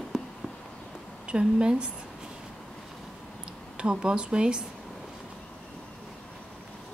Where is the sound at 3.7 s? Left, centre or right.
Centre.